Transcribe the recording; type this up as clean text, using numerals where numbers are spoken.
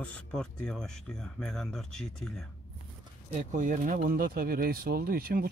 Sport diye başlıyor Megane 4 GT ile. Eco yerine bunda tabi race olduğu için bu.